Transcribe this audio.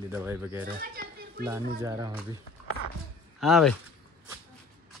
दवाई वगैरह लाने जा रहा हूँ अभी। हाँ भाई।